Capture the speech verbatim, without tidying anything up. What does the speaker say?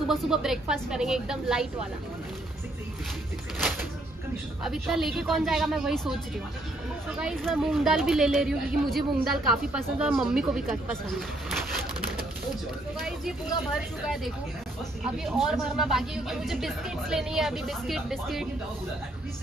सुबह सुबह ब्रेकफास्ट करेंगे एकदम लाइट वाला। अब इतना लेके कौन जाएगा, मैं वही सोच रही हूँ। तो गाइस मैं मूंग दाल भी ले ले रही हूँ क्योंकि मुझे मूंग दाल काफ़ी पसंद है और मम्मी को भी काफ़ी पसंद है। तो गाइस ये पूरा भर चुका है, देखो अभी और भरना बाकी है क्योंकि मुझे बिस्किट्स लेनी है अभी, बिस्किट बिस्किट।